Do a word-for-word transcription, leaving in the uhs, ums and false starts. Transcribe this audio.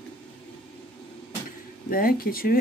Və keçirik.